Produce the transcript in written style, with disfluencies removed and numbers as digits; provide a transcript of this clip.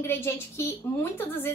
Ingrediente que muitas das vezes